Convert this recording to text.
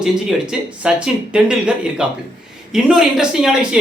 Century அடிச்சு சச்சின் டெண்டுல்கர் இருக்காப்புல. இன்னொரு இன்ட்ரெஸ்டிங்கான விஷயம்.